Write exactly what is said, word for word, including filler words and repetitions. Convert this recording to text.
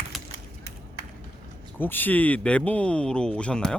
혹시 내부로 오셨나요?